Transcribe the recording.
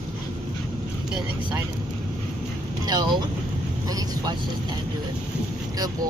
Getting excited. No. He just watched his dad do it. Good boy.